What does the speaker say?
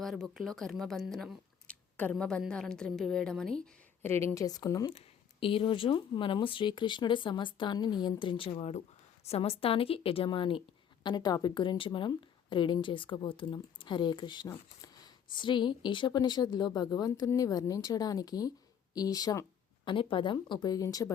వారి బుక్లో కర్మబంధాలను త్రింపివేయడం అని రీడింగ్ చేసుకున్నాం. ఈరోజు మనము శ్రీకృష్ణుడే సమస్తాన్ని నియంత్రించేవాడు, సమస్తానికి యజమాని అనే టాపిక్ గురించి మనం రీడింగ్ చేసుకోబోతున్నాం. హరే కృష్ణ. శ్రీ ఈశోపనిషత్లో భగవంతుణ్ణి వర్ణించడానికి ఈశ అనే పదం ఉపయోగించబడింది.